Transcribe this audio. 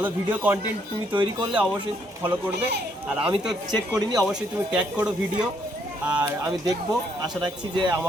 Video content তুমি তৈরি করলে অবশ্যই ফলো করবে। আর আমি তো চেক করিনি, অবশ্যই তুমি ট্যাগ করো ভিডিও, আর আমি দেখবো। আশা রাখছি যে আমার।